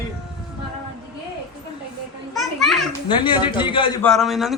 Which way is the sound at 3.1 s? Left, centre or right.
Centre.